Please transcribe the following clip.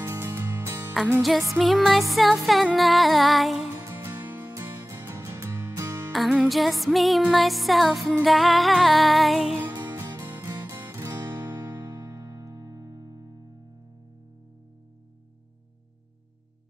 I'm just me, myself, and I. I'm just me, myself, and I.